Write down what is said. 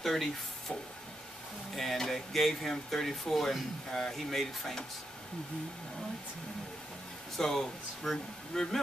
34. And they gave him 34, and he made it famous. So remember.